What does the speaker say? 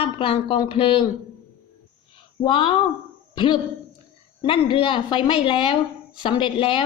ามกลางกองเพลิง ว้าว พลึบ นั่นเรือไฟไหม้แล้ว สำเร็จแล้ว